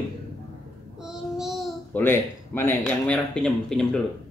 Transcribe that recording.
Ini. Boleh. Mana yang merah, pinjam, pinjam dulu.